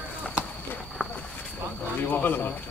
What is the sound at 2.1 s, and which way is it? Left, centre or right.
Speech, left.